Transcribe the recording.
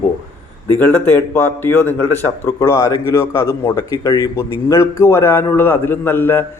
നിങ്ങളുടെ തേർഡ് പാർട്ടിയോ നിങ്ങളുടെ ശത്രുക്കളോ ആരെങ്കിലുമൊക്കെ അത് മുടക്കി കഴിയുമ്പോൾ നിങ്ങൾക്ക് വരാനുള്ളത് അതിലും നല്ല